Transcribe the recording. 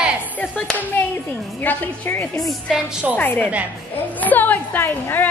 This looks amazing. Your teacher is going to be excited. Essentials For them. So exciting. All right.